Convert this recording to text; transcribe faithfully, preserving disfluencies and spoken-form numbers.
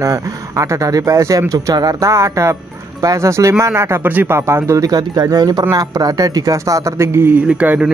Nah, ada dari P S I M Yogyakarta, ada P S S Sleman, ada Persiba Bantul. Tiga-tiganya ini pernah berada di kasta tertinggi Liga Indonesia.